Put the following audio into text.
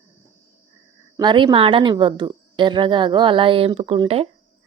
మరీ మాడనివ్వద్దు, ఎర్రగాగో అలా ఏంపుకుంటే.